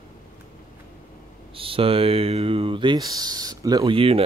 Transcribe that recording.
So this little unit